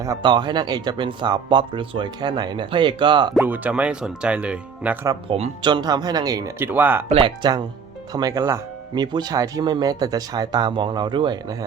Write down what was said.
นะครับต่อให้นางเอกจะเป็นสาวป๊อปหรือสวยแค่ไหนเนี่ยพระเอกก็ดูจะไม่สนใจเลยนะครับผมจนทำให้นางเอกเนี่ยคิดว่าแปลกจังทำไมกันล่ะ มีผู้ชายที่ไม่แม้แต่จะชายตามองเราด้วยนะฮะ